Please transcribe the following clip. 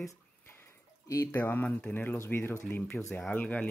Y te va a mantener los vidrios limpios de alga,